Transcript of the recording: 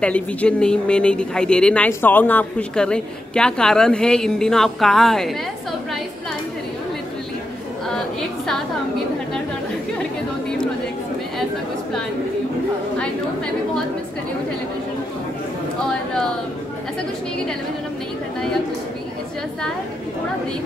Television नहीं में नहीं दिखाई दे रहे, ना ही सॉन्ग आप कुछ कर रहे हैं, क्या कारण है? इन दिनों आप कहाँ है? मैं सरप्राइज प्लान कर रही हूँ, लिटरली एक साथ आऊँगी धड़ धड़ धड़ धड़ करके 2-3 प्रोजेक्ट्स में, ऐसा कुछ प्लान कर रही हूँ। I know मैं भी बहुत मिस कर रही हूँ टेलीविज़न को, और ऐसा कुछ नहीं है कि टेलीविज़न अब नहीं करना है या कुछ भी, it's just that थोड़ा ब्रेक।